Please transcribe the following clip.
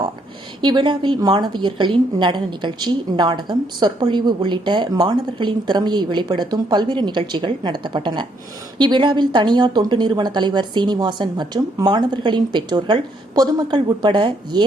இவ்விழாவில் மாணவியர்களின் நடன நிகழ்ச்சி, நாடகம், சொற்பொழிவு உள்ளிட்ட மாணவர்களின் திறமையை வெளிப்படுத்தும் பல்வேறு நிகழ்ச்சிகள் நடத்தப்பட்டன. இவ்விழாவில் தனியார் தொண்டு நிறுவன தலைவர் சீனிவாசன் மற்றும் மாணவர்களின் பெற்றோர்கள், பொதுமக்கள் உட்பட.